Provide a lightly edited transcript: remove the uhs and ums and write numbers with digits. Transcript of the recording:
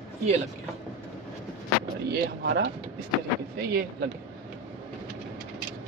ये लग गया और ये हमारा इस तरीके से ये लग गया।